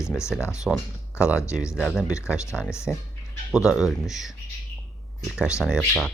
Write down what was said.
Mesela son kalan cevizlerden birkaç tanesi. Bu da ölmüş. Birkaç tane yaprağı.